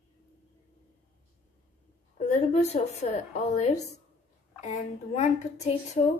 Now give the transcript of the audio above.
A little bit of olives and one potato.